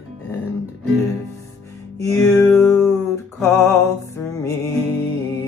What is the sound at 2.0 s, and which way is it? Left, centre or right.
Music, centre.